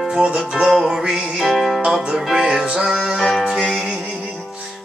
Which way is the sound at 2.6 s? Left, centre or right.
Right.